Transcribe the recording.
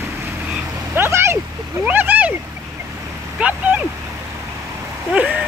Daar's hy! Waar is hy? Kap hom!